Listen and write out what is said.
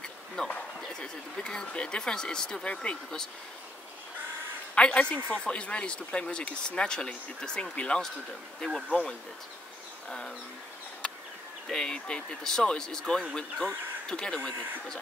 No, the big difference is still very big because I think for Israelis to play music, it's naturally, the thing belongs to them. They were born with it. The soul is go together with it, because.